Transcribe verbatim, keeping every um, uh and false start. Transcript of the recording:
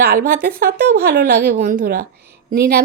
ডাল ভাতের সাথেও ভালো লাগে বন্ধুরা। নিরামিষ।